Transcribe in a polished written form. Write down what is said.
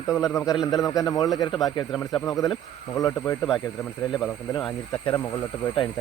എന്നുള്ളത് നമുക്കറിയില്ല. എന്തായാലും നമുക്ക് അതിന്റെ മുകളിൽ കയറിയിട്ട് ബാക്കി എടുത്തിട്ട് മനസ്സിലായി. അപ്പോൾ നമുക്ക് എന്തായാലും മുകളിലോട്ട് പോയിട്ട് ബാക്കി എടുത്തിട്ട് മനസ്സിലായില്ലേ? അപ്പോൾ നമുക്ക് എന്തായാലും ആഞ്ഞിലി ചക്കര മുകളിലോട്ട് പോയിട്ട് അതിന്.